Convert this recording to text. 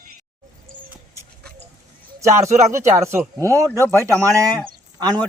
400 રાખજો, 400. હું જો ભાઈ તમારે આનું.